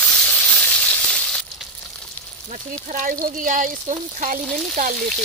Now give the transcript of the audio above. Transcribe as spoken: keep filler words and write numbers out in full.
मछली फ्राई हो गया है, इसको हम थाली में निकाल लेते।